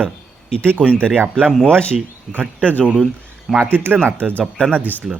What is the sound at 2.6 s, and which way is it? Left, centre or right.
Speech, left.